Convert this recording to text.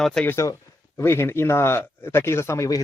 Оцей ось вигин і на такий же самий вигин.